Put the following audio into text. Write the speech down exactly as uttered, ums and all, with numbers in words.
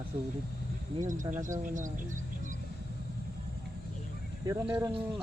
Sulit. Ngayon talaga wala eh. Pero meron.